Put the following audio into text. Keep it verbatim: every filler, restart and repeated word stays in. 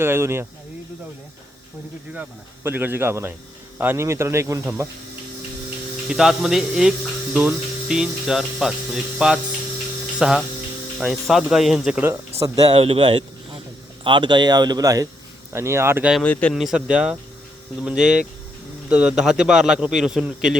गाय दोन्ही? ही दुधावले, पलीकडची गाभण आहे. पलीकडची गाभण आहे. आणि मित्रांनो, एक मिनिट थांबा. इथं आतमध्ये एक, दोन, तीन, चार, पाच, म्हणजे पाच, सहा आणि सात गायी ह्यांच्याकडं सध्या अवेलेबल आहेत. आठ गायी अवेलेबल आहेत आणि आठ गायीमध्ये त्यांनी सध्या म्हणजे द दहा ते बारा लाख रुपये इन्व्हेस्टमेंट केली.